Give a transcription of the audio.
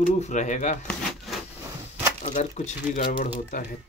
Proof रहेगा अगर कुछ भी गड़बड़ होता है।